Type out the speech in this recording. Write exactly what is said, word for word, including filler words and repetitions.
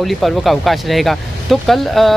पर्व का अवकाश रहेगा। तो कल।